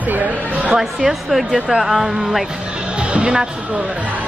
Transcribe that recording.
Глассе стоит где-то like 12 долларов.